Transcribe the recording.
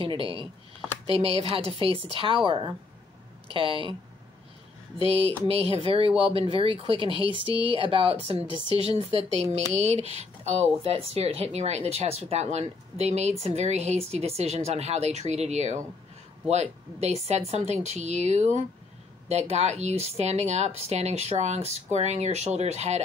They may have had to face a tower, okay? They may have very well been very quick and hasty about some decisions that they made. Oh, that spirit hit me right in the chest with that one. They made some very hasty decisions on how they treated you. What they said something to you that got you standing up, standing strong, squaring your shoulders, head.